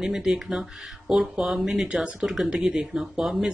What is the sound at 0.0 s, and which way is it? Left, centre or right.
Speech, centre.